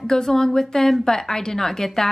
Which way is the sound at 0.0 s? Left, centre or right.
Centre.